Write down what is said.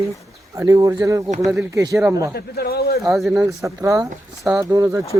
आणि ओरिजिनल कोकणातील केशर आंबा आज दिनांक 17/6/2024.